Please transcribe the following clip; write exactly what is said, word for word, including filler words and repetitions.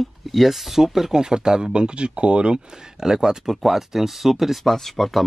E é super confortável, banco de couro. Ela é quatro por quatro, tem um super espaço de porta.